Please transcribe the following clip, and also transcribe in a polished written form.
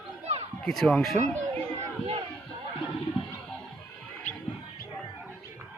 কিছু অংশ।